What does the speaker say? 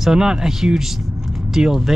So not a huge deal there.